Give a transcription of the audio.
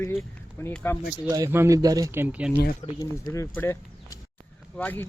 પણ એ કામ માટે જો મામલતદારે, કેમ કે અહીંયા થોડીક એની જરૂર પડે. વાગી.